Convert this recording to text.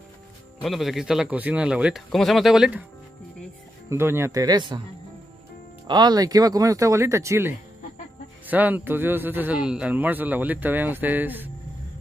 Bueno, pues aquí está la cocina de la abuelita. ¿Cómo se llama usted, abuelita? Teresa. Doña Teresa. Hola, ¿y qué va a comer usted, abuelita? Chile. Santo Dios, este es el almuerzo de la abuelita, vean ustedes.